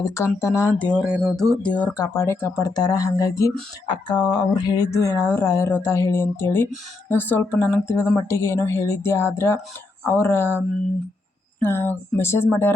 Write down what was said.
ಅದಕ್ಕಂತನ ದೇವ್ರು ಇರೋದು, ದೇವ್ರು ಕಾಪಾಡೇ ಕಾಪಾಡ್ತಾರೆ. ಹಾಗಾಗಿ ಅಕ್ಕ ಅವ್ರು ಹೇಳಿದ್ದು ಏನಾದರೂ ರಾಯರ ವ್ರತ ಹೇಳಿ ಅಂತೇಳಿ ಸ್ವಲ್ಪ ನನಗೆ ತಿಳಿದ ಮಟ್ಟಿಗೆ ಏನೋ ಹೇಳಿದ್ದೆ. ಆದ್ರೆ ಅವ್ರು ಮೆಸೇಜ್ ಮಾಡ್ಯಾರ.